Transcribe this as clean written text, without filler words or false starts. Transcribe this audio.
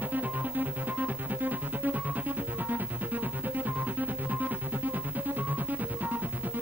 (no speech)